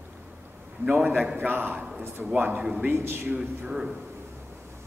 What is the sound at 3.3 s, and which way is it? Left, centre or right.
Speech, right.